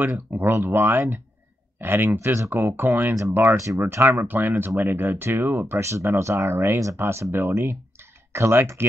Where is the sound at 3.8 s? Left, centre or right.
Right.